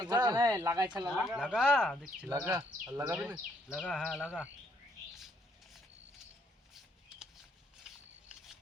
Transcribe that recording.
লাগাইছে, লাগা। লাগা দেখছি, লাগা। আর লাগাবি না? লাগা, হ্যাঁ লাগা।